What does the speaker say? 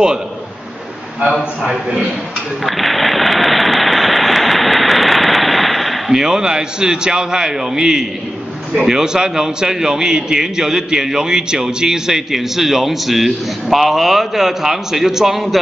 的。还要拆的。牛奶是胶态溶液，硫酸铜真溶液，碘酒是碘溶于酒精，所以碘是溶质。饱和的糖水就装的。